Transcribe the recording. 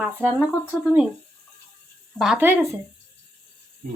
মাছ রান্না করছো তুমি? ভাত হয়ে গেছে?